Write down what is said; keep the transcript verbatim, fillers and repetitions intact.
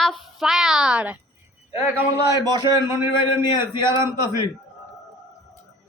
Fire. এ কামাল ভাই, বসেন, মনির ভাইরে নিয়ে চেয়ার আনতাছি।